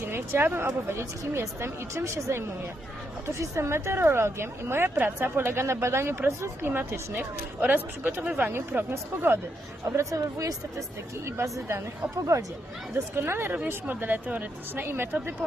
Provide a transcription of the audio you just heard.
Filmie chciałabym opowiedzieć, kim jestem i czym się zajmuję. Otóż jestem meteorologiem i moja praca polega na badaniu procesów klimatycznych oraz przygotowywaniu prognoz pogody. Opracowywuję statystyki i bazy danych o pogodzie. Doskonale również modele teoretyczne i metody.